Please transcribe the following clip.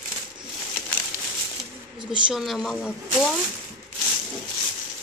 Сгущенное молоко.